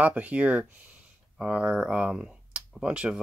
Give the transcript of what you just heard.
Top of here are a bunch of